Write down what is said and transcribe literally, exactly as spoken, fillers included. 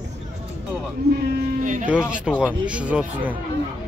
Төртінші туған, үш жүз отыз мың.